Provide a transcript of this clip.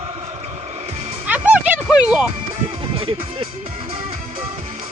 А Путін хуйло!